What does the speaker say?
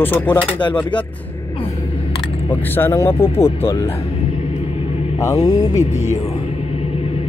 Susuot po natin dahil mabigat. Huwag sanang mapuputol ang video.